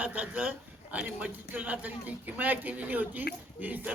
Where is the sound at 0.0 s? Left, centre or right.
Right.